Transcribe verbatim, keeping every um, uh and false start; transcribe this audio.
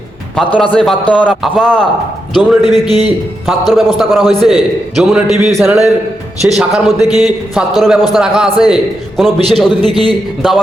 ফাত্তর আছে, ফাত্তর। আফা, যমুনা টিভি কি ফাত্তর ব্যবস্থা করা হয়েছে? যমুনা টিভি চ্যানেলের সেই শাখার মধ্যে কি ফাত্তরের ব্যবস্থা রাখা আছে? কোনো বিশেষ অতিথি কি দাওয়াত?